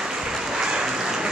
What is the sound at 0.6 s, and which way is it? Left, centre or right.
Applause, right.